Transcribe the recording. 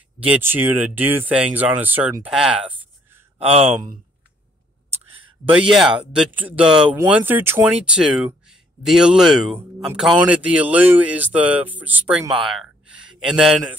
Get you to do things on a certain path. But yeah, the 1 through 22, the Alu, I'm calling it the Alu is the Springmeier. And then